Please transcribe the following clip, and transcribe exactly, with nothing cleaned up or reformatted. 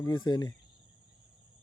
อยู่ซื่อนี่